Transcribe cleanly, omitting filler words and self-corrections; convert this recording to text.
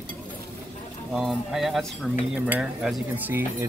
I asked for medium rare. As you can see,